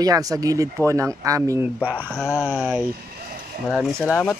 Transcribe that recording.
Yan, sa gilid po ng aming bahay. Maraming salamat.